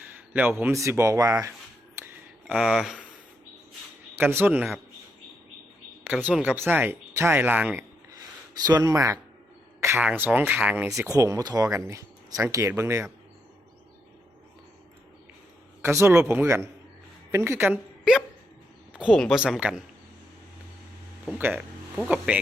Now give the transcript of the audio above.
แล้วผมสิบอกว่า กันชนนะครับ กันชนกับชายรางเนี่ย ส่วนมากข้างสองข้างนี่สิโค้งบ่ท่อกันนี่ สังเกตเบิ่งเด้อครับ กันชนรถผมคือกัน เป็นคือกันเปี๊ยบ โค้งบ่ส่ำกัน ผมก็แปลก